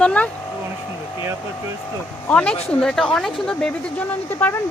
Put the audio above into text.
না? অনেক সুন্দর, অনেক সুন্দর, এটা অনেক সুন্দর, বেবিদের জন্য নিতে পারবেন।